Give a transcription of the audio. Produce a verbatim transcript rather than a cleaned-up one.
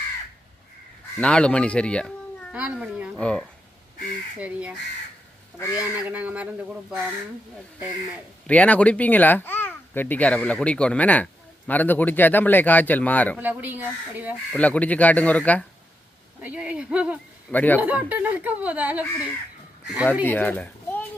நாலு மணி சரியா? நாலு மணியா? ஓ. ம், சரியா. அப்புறம் ரியானாக்கு நாங்கள் மருந்து கொடுப்போம். எட்டு மாதிரி. ரியானா குடிப்பீங்களா? கெட்டிக்கார பிள்ளை, குடிக்கணும் என்ன. மருந்து குடிச்சா தான் பிள்ளை காய்ச்சல் மாறும். பிள்ளை குடிங்க, குடிவா. பிள்ளை குடிச்சு காட்டுங்க ஒருக்கா. ஐயோ ஐயோ. வடிவா. தொட்டு நக்க போதால அப்படி. பாத்தியால.